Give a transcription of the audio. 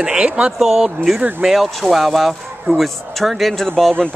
An 8-month-old neutered male Chihuahua who was turned into the Baldwin.